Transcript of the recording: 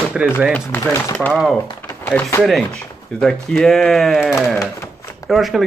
300, 200 pau. É diferente. Isso daqui é... Eu acho que é